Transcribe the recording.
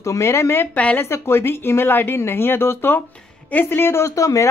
तो मेरे में पहले से कोई भी ईमेल आईडी नहीं है दोस्तों, इसलिए दोस्तों मेरा